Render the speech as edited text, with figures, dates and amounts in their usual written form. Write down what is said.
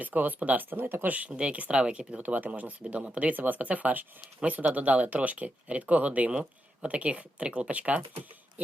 Сільського господарства. Ну і також деякі страви, які підготувати можна собі вдома. Подивіться, будь ласка, це фарш. Ми сюди додали трошки рідкого диму, отаких три колпачка.